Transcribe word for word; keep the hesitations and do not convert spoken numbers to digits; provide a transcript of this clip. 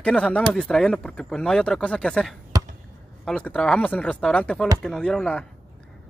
Aquí nos andamos distrayendo porque pues no hay otra cosa que hacer. A los que trabajamos en el restaurante fue los que nos dieron la,